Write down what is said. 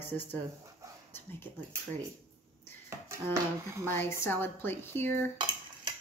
To make it look pretty. My salad plate here.